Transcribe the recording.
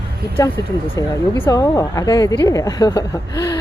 입장수 좀 보세요. 여기서 아가애들이.